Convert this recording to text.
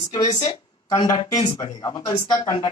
इसकी वजह से कंडक्टेंस बढ़ेगा, मतलब इसका।